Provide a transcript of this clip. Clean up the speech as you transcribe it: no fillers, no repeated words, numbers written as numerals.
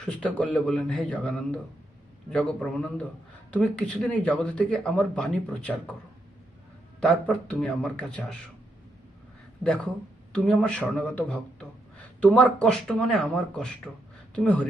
সুস্থ করলে বললেন, হে জগানন্দ, জগপ্রমানন্দ, তুমি কিছুদিন এই জগৎ থেকে আমার বাণী প্রচার করো, তারপর তুমি আমার কাছে আসো। দেখো, তুমি আমার শরণাগত ভক্ত, তোমার কষ্ট মানে আমার কষ্ট, তুমি হরি।